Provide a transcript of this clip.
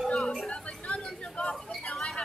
And I was like, no, don't jump off because now I have.